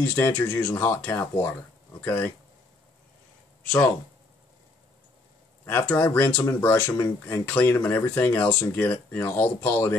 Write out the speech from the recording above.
These dentures using hot tap water, okay? So, after I rinse them and brush them and clean them and everything else and get it, you know, all the Polident